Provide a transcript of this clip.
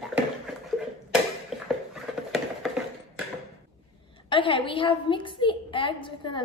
Okay, we have mixed the eggs with an